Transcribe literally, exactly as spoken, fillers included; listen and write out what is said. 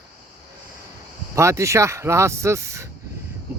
Padişah rahatsız.